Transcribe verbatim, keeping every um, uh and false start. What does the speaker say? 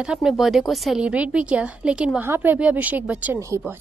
था, अपने बर्थडे को सेलिब्रेट भी किया, लेकिन वहां पर भी अभिषेक बच्चन नहीं पहुंचे।